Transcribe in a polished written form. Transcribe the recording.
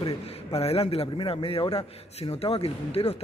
Para adelante, la primera media hora se notaba que el puntero estaba.